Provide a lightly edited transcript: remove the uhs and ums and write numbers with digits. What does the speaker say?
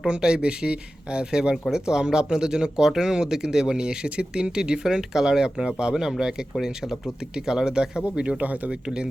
কটনটাই বেশি ফেভার করে। তো আমরা আপনাদের জন্য কটনের মধ্যে কিন্তু এবার নিয়ে এসেছি। তিনটি ডিফারেন্ট কালারে আপনারা পাবেন। আমরা এক এক করে ইনশাল্লাহ প্রত্যেকটি কালারে দেখাবো। ভিডিওটা হয়তো একটু লেন্থ।